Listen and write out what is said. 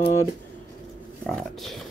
Right.